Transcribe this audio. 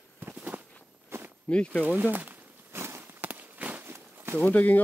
Nicht darunter? Darunter ging